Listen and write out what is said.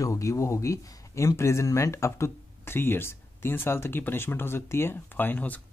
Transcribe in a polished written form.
होगी वो होगी imprisonment up to 3 years, 3 साल तक की पनिशमेंट हो सकती है, फाइन हो सकती।